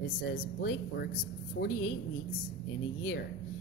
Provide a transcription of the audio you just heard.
It says Blake works 48 weeks in a year.